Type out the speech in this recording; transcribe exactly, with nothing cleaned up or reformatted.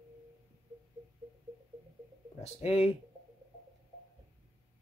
Press A.